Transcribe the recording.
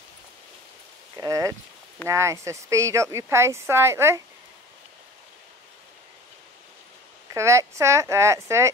Good. Nice. So speed up your pace slightly. Corrector, that's it.